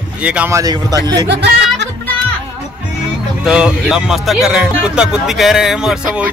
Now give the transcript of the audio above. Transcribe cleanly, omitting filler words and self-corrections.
ये काम आ जाएगी प्रधान जी। तो सब मस्ता कर रहे हैं, कुत्ता कुत्ती कह रहे हैं, मगर सब।